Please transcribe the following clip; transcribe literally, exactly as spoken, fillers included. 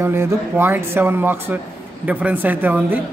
లేదు, point seven marks difference అయితే ఉంది.